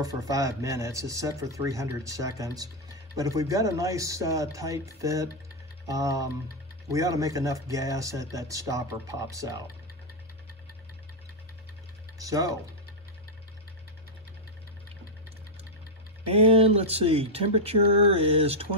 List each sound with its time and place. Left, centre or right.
0.0 s speech: centre
12.2 s speech: centre
16.3 s speech: right